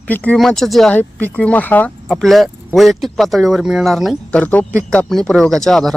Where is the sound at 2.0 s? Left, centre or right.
Centre.